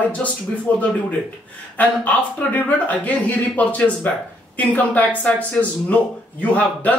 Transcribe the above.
Just before the due date, and after due date again he repurchased back. Income Tax Act says no, you have done.